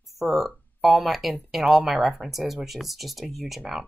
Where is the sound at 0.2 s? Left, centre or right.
Centre.